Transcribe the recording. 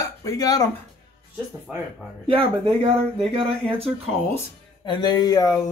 We got them. It's just the fire department. Yeah, but they gotta answer calls, and they.